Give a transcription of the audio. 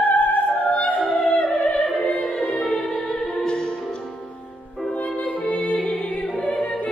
(no speech)